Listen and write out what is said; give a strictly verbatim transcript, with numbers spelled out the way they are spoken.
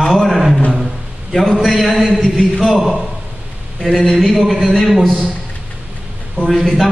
Ahora, mi hermano, ya usted ya identificó el enemigo que tenemos con el que estamos.